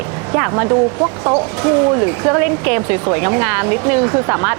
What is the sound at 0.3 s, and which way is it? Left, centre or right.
Speech, right.